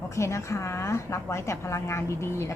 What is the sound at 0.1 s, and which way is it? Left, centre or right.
A woman's voice, left.